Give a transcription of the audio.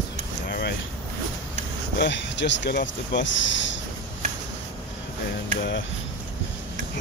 All right. Just got off the bus and.